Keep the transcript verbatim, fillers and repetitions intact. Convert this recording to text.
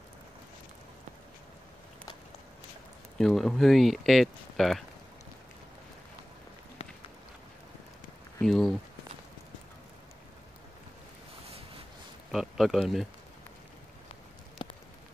Juu, hyi että. Juu. Totta kai nyt.